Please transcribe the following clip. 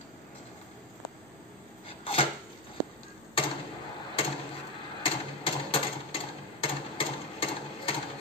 (no speech)